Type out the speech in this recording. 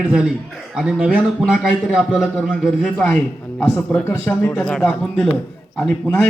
झाली आणि नव्यानं पुन्हा काहीतरी आपल्याला करणं गरजेचं आहे असं प्रकर्षाने त्यांनी दाखवून दिलं आणि पुन्हा.